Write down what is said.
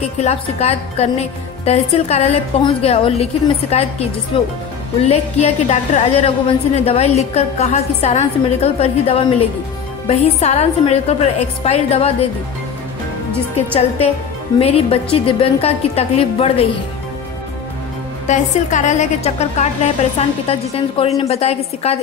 के खिलाफ शिकायत करने तहसील कार्यालय पहुंच गया और लिखित में शिकायत की, जिसमें उल्लेख किया कि डॉक्टर अजय रघुवंशी ने दवाई लिखकर कहा कि सारांश मेडिकल पर ही दवा मिलेगी। वहीं सारांश मेडिकल पर एक्सपायर दवा दे दी, जिसके चलते मेरी बच्ची दिव्यंका की तकलीफ बढ़ गई है। तहसील कार्यालय के चक्कर काट रहे परेशान पिता जितेंद्र कोरी ने बताया कि शिकायत।